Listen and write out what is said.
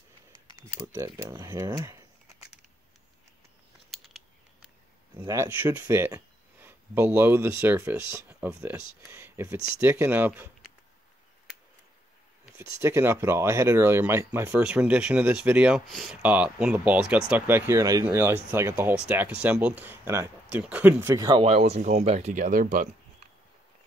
Put that down here. And that should fit below the surface of this. If it's sticking up at all, I had it earlier, my first rendition of this video, one of the balls got stuck back here and I didn't realize until I got the whole stack assembled, and I couldn't figure out why it wasn't going back together, but.